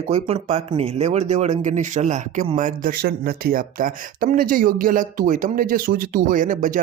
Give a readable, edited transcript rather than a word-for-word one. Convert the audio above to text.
કોઈ પણ પાકની લેવડ દેવડ અંગેની સલાહ કે માર્ગદર્શન નથી આપતા. તમને જે યોગ્ય લાગતું હોય, તમને જે સૂઝતું હોય અને બજાર.